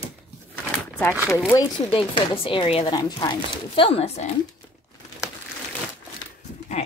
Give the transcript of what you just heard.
It's actually way too big for this area that I'm trying to film this in. All right.